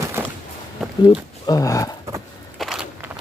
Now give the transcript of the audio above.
อึ๊บ